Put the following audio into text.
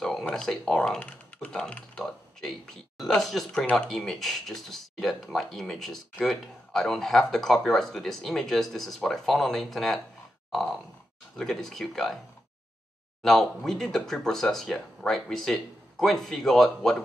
So I'm gonna say orangutan.jpg. Let's just print out image just to see that my image is good. I don't have the copyrights to these images. This is what I found on the internet. Look at this cute guy. Now, we did the preprocess here, right? We said, go and figure out what